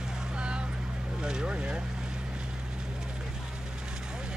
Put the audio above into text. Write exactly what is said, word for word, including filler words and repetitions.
Hello. I didn't know you were here. Oh, yeah.